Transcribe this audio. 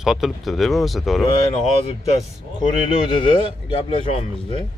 Sotilibdi deb bo'lmasa, to'g'rimi? Yo'q, endi hozir bittasi ko'ringlar dedi, gaplashyapmiz-da.